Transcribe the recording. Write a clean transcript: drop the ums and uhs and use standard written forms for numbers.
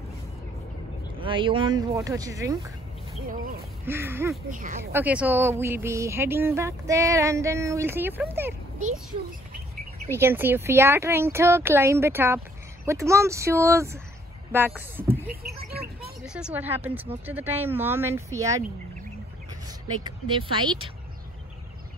You want water to drink? No. Okay, so we'll be heading back there and then we'll see you from there. These shoes. You can see Fia trying to climb it up with mom's shoes. Backs. This is what happens most of the time. Mom and Fia, like, they fight.